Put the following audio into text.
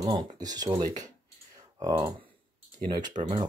This is all like, you know, experimental.